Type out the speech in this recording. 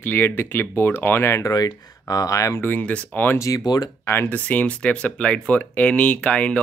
Cleared the clipboard on Android. I am doing this on Gboard, and the same steps applied for any kind